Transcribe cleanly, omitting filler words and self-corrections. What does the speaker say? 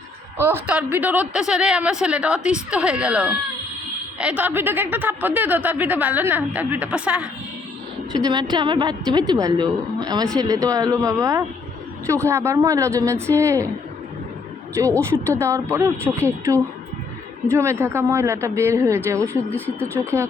ওহ, তরপিটোর অত্যাচারে আমার ছেলেটা অতিষ্ঠ হয়ে গেল। এই তরপিটোকে একটা থাপ্পড় দিয়ে দাও। তরপিটো ভালো না, তরপিটো পাশা। শুধুমাত্র আমার বাচ্চা বাচ্চা ভালো, আমার ছেলে তো ভালো। বাবা, চোখে আবার ময়লা জমেছে। ওষুধটা দেওয়ার পরে ওর চোখে একটু জমে থাকা ময়লাটা বের হয়ে যায়। ওষুধ দিছি তো চোখে।